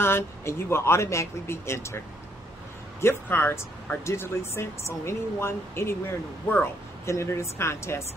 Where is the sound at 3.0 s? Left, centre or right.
Left.